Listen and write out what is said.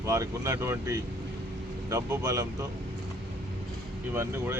వారికి ఉన్నటువంటి డబ్బు బలంతో ఇవన్నీ కూడా.